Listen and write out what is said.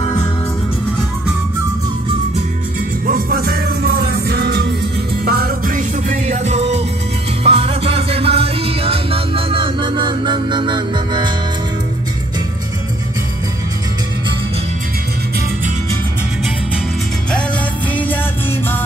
Vou fazer uma oração para o Cristo Criador, para trazer Mariana. Ela é filha de